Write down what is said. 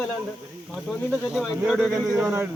കാട്ടുപന്നീന്റെ ശല്യം. തീരുമാനമായിട്ട്.